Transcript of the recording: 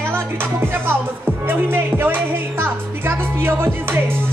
Ela grita por Peter Palmas. Eu rimei, eu errei, tá ligado que eu vou dizer.